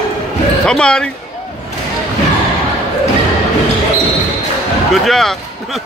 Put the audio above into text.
Somebody. Good job.